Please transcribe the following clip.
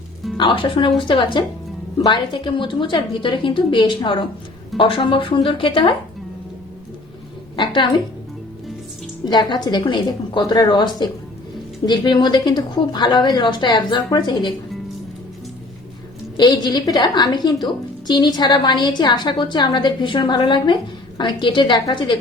আওয়াজটা শুনে বুঝতে পারছেন, বাইরে থেকে মুচমুচে আর ভিতরে কিন্তু বেশ নরম, অসম্ভব সুন্দর খেতে হয়। একটা আমি দেখাচ্ছি, দেখুন, এই দেখুন কতটা রস, দেখুন জিলিপির মধ্যে কিন্তু খুব ভালোভাবে রসটা অ্যাবজর্ব করেছে। এই দেখুন, এই জিলিপিটা আমি কিন্তু চিনি ছাড়া বানিয়েছি, আশা করছি আপনাদের ভীষণ ভালো লাগবে। আমি কেটে দেখাচ্ছি, দেখুন।